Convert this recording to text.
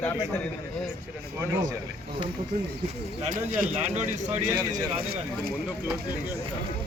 ముందు క్లోజ్.